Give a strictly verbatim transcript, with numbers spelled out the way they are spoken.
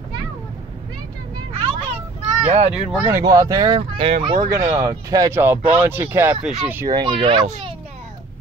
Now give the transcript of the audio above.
Yeah, dude, we're gonna go out there and we're gonna catch a bunch of catfish this year, ain't we, girls?